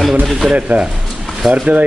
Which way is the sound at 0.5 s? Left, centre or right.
Right.